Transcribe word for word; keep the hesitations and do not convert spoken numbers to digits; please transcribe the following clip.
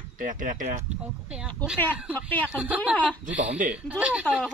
Kaya kaya kaya. Cô kaya, cô kaya, kaya con chú à. Chú tỏng đi. Chú tỏng.